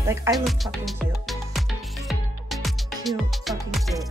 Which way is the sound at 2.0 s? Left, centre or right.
Centre.